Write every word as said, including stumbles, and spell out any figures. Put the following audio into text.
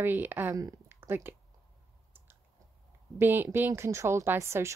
um, like being, being controlled by social